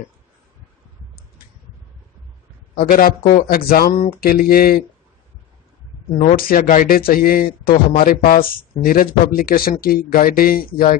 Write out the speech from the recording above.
अगर आपको एग्ज़ाम के लिए नोट्स या गाइडें चाहिए तो हमारे पास नीरज पब्लिकेशन की गाइडें या।